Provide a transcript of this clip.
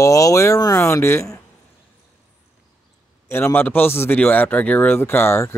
All the way around it. And I'm about to post this video after I get rid of the car.